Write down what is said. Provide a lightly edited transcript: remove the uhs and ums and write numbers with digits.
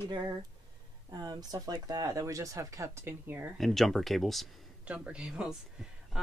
Heater, stuff like that that we just have kept in here. And jumper cables. Jumper cables.